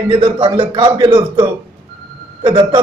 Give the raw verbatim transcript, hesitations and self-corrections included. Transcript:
यांनी जर चांगलं काम केलं असतं तर दत्ता.